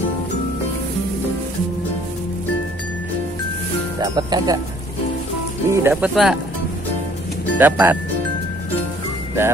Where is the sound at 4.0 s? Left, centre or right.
Centre.